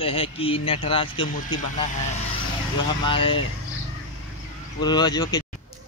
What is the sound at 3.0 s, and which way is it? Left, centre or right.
Speech, centre.